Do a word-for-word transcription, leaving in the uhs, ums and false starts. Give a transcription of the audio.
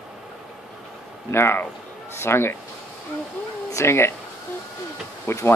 No. Sing it. Sing it. Which one?